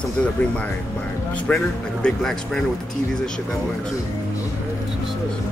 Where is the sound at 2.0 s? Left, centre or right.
Centre.